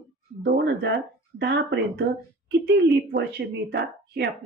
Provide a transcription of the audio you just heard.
2010पर्यंत किती लीप वर्षे मिळतात हे आपल्याला.